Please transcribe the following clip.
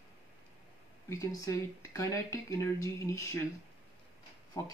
We can say kinetic energy initial for